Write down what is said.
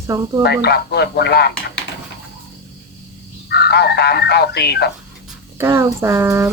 สองตัว ไป บน กลับด้วยบนล่าง93 94ครับ 93